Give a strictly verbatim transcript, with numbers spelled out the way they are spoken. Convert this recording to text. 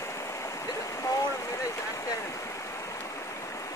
នេះថ្មនឹងមានអីស្អាតចេះ។